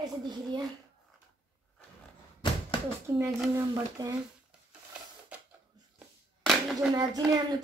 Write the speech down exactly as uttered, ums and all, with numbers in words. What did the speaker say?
ऐसे दिख रही है। तो उसकी मैगजीन में हम बढ़ते हैं। ये जो मैगजीन है हमने।